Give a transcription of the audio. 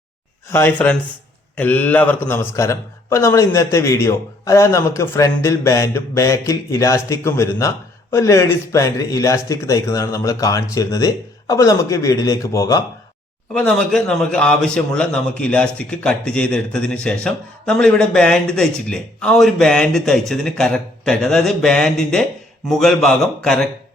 Hi friends, എല്ലാവർക്കും നമസ്കാരം. അപ്പോൾ നമ്മൾ ഇന്നത്തെ വീഡിയോ, അതായത് നമുക്ക് ഫ്രണ്ടിൽ ബാൻഡും ബാക്കിൽ ഇലാസ്റ്റിക്കും വരുന്ന ഒരു ലേഡീസ് പാൻറ്റിന് ഇലാസ്റ്റിക് തയ്ക്കുന്നതാണ് നമ്മൾ കാണിച്ചു തരുന്നത്. അപ്പോൾ നമുക്ക് വീഡിയോയിലേക്ക് പോകാം. അപ്പോൾ നമുക്ക് ആവശ്യമുള്ള നമുക്ക് ഇലാസ്റ്റിക് കട്ട് ചെയ്തെടുത്തതിന് ശേഷം നമ്മളിവിടെ ബാൻഡ് തയ്ച്ചിട്ടില്ലേ, ആ ഒരു ബാൻഡ് തയ്ച്ചതിന് കറക്റ്റായിട്ട്, അതായത് ബാൻഡിന്റെ മുകൾ ഭാഗം കറക്റ്റ്.